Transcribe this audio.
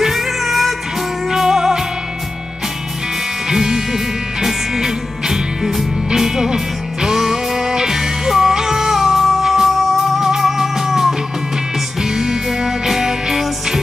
되어 그대 가슴 깊이 묻어 버리고 지나간 것이.